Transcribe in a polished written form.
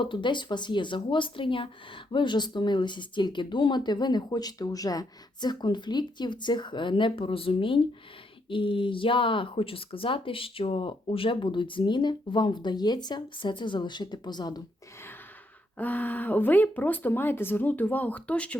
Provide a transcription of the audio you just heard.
Десь у вас є загострення, ви вже стомилися стільки думати, ви не хочете вже цих конфліктів, цих непорозумінь. І я хочу сказати, що вже будуть зміни, вам вдається все це залишити позаду. Ви просто маєте звернути увагу, хто що.